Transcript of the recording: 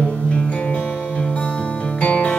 (no speech)